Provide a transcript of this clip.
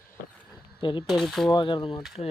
பெரிய பெரிய பூவாகிறது மட்டும்.